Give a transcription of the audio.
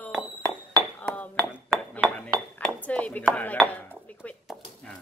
มันแตกน้ำมันนี่ Until it become like a liquid. อ่า